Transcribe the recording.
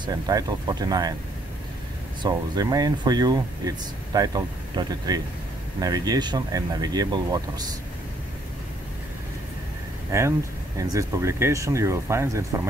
And Title 49. So the main for you it's Title 33, Navigation and Navigable Waters. And in this publication you will find the information.